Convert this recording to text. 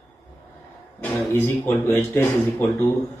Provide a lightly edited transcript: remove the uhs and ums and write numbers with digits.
Is equal to H dash is equal to.